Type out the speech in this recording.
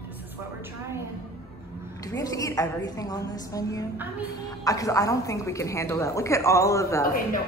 This is what we're trying. Do we have to eat everything on this menu? I mean, because I don't think we can handle that. Look at all of that. Okay, no,